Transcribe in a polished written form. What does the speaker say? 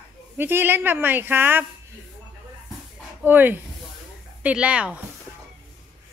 วิธีเล่นแบบใหม่ครับ อุ้ย ติดแล้ว